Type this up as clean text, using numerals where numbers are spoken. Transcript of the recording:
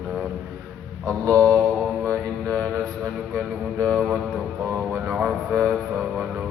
النار. اللهم إنا نسألك الهدى والتقى والعفاف.